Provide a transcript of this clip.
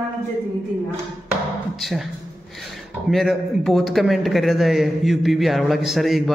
दे दी थी ना। अच्छा, मेरा बहुत कमेंट कर रहा था ये यूपी बिहार वाला कि सर एक बार।